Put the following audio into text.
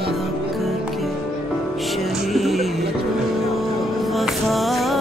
हक के शहीदों वफा।